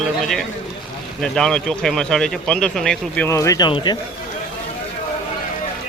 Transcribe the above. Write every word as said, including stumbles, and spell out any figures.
કલરમાં છે ને દાણો ચોખાઈમાં સારી છે. પંદરસો ને એક રૂપિયામાં વેચાણું છે.